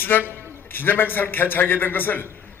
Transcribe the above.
주년 기념행사를 개최하게 된 것을.